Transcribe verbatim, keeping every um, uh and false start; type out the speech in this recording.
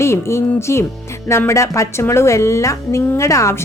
ഇഞ്ചിയും നമ്മുടെ പച്ചമുളകും എല്ലാം നിങ്ങളുടെ ആവശ്യം.